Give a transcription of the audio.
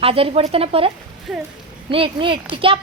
आजारी पडतं ना परत. नीट नीट ती कॅप.